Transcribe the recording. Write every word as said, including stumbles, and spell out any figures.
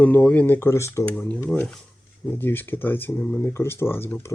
Нові, не користовані. Ну, я надіюсь, китайці ними не користувалися, бо.